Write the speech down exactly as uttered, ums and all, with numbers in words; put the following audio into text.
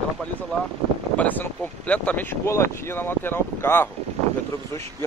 Aquela baliza lá aparecendo completamente coladinha na lateral do carro, no retrovisor esquerdo.